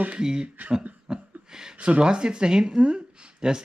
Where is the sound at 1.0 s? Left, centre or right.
Centre.